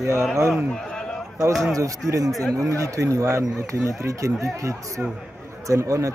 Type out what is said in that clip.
There are around thousands of students and only 21 or 23 can be picked, so it's an honor.